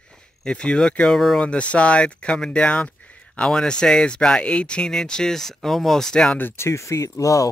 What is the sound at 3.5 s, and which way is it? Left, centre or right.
Speech, centre.